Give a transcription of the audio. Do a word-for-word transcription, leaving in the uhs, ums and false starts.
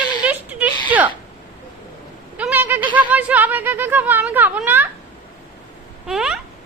তুমি দুষ্টু দুষ্টু, তুমি একা একা খাবো, সব একা একা খাবো, আমি খাবো না। হুম।